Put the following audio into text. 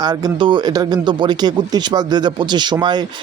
আর কিন্তু এটার কিন্তু পরীক্ষা 31/5/2025 সময়।